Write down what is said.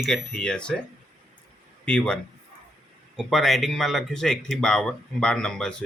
Indicate થઈ જશે P1. ઉપર રાઇટિંગમાં લખ્યું છે 1થી 12 નંબર.